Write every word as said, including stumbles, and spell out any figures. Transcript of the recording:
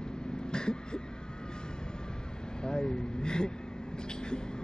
Ay.